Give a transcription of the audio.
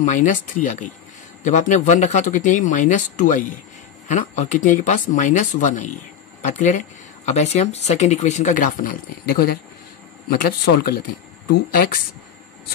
-3 आ गई। जब आपने 1 रखा तो कितनी आई, -2 आई है, है ना, और कितनी आई के पास -1 आई है। बात क्लियर है। अब ऐसे हम सेकंड इक्वेशन का ग्राफ बना लेते हैं। देखो इधर, मतलब सॉल्व कर लेते हैं। 2x